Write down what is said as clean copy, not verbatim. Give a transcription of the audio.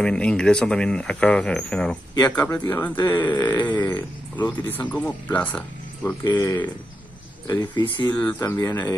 También ingresan también acá, Genaro. Y acá prácticamente lo utilizan como plaza, porque es difícil también.